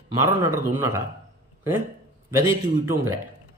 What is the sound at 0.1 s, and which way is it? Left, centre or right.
Speech, centre.